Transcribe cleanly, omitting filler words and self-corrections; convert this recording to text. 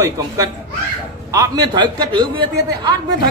កុំគិតអត់មានត្រូវគិតរឿងវាទៀតទេអត់មានត្រូវ។